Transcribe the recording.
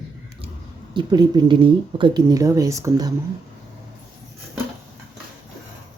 ఇప్పుడు ఈ పిండిని ఒక గిన్నెలో వేసుకుందాము.